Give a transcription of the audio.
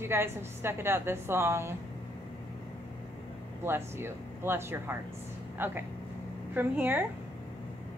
You guys have stuck it out this long. Bless you. Bless your hearts. Okay. From here,